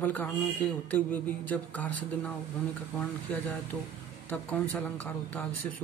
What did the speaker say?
सबल कारणों के होते हुए भी जब कार्य सिद्ध न होने का वर्णन किया जाए तो तब कौन सा अलंकार होता है? विशेष।